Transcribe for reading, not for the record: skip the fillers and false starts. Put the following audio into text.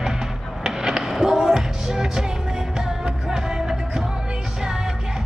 โอ้รักฉันจริงไม่เป็นว่าใครมันก็คงไม่ใช่โอเค.